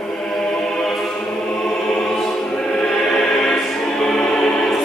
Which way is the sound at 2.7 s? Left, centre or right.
Centre.